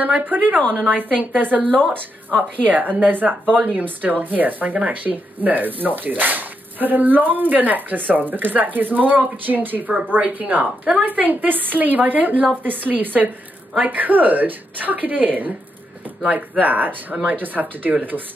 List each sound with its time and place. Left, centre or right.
0.2 s speech: right
17.1 s speech: right
17.4 s speech: right